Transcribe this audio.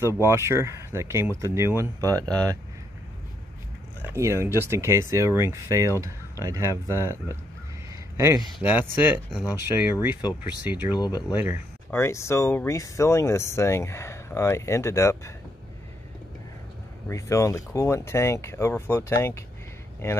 The washer that came with the new one, but you know, just in case the O-ring failed, I'd have that. But hey, that's it, and I'll show you a refill procedure a little bit later. All right, so refilling this thing, I ended up refilling the coolant tank, overflow tank, and